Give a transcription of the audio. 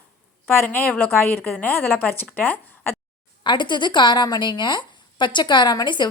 பாருங்கள் எவ்வளோ காய் இருக்குதுன்னு, அதெல்லாம் பறிச்சுக்கிட்டேன். அடுத்தது காராமணிங்க. பச்சை காராமணி.